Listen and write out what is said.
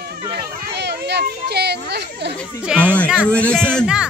All right, everybody listen.